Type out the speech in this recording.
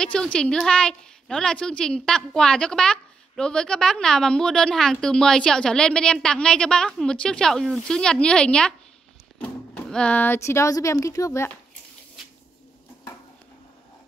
Cái chương trình thứ hai đó là chương trình tặng quà cho các bác. Đối với các bác nào mà mua đơn hàng từ 10 triệu trở lên, bên em tặng ngay cho bác một chiếc chậu chữ nhật như hình nhá. Chị đo giúp em kích thước với ạ.